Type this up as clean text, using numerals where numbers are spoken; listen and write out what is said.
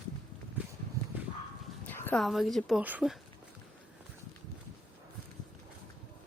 Ciekawe, gdzie poszły.